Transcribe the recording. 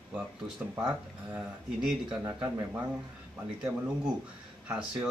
Waktu setempat. Ini dikarenakan memang panitia menunggu hasil.